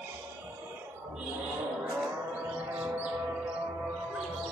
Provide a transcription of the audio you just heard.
(no speech)